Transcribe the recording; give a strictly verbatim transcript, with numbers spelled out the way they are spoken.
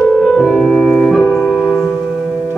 (no speech)